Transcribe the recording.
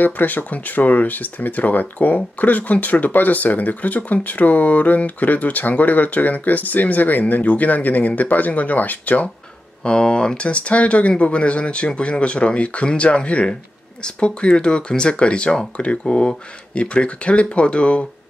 Pressure control 시스템이 들어갔고 cruise control도 빠졌어요. 근데 cruise control은 그래도 장거리 갈 적에는 꽤 쓰임새가 있는 요긴한 기능인데 빠진 건 좀 아쉽죠. 아무튼 스타일적인 부분에서는 지금 보시는 것처럼 이 금장 휠, 스포크 휠도 금색깔이죠. 그리고 이 브레이크 캘리퍼도